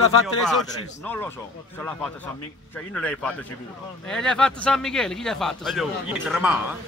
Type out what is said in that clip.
L'ha fatto l'esorcista? Non lo so, se l'ha fatto San Michele, cioè io non l'hai fatto sicuro. E l'ha fatto San Michele, chi l'ha fatto? Allora, io tremavo.